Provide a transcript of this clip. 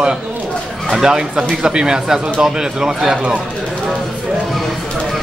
הדר עם קצת מיקסאפים מנסה לעשות את ה overhead, זה לא מצליח לו.